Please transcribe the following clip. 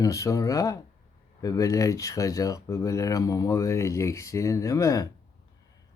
Sonra bebeler çıkacak, bebelere mama vereceksin, değil mi?